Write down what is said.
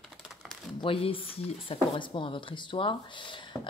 Voyez si ça correspond à votre histoire.